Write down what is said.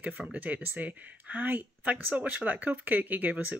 From today to say, hi, thanks so much for that cupcake you gave us. It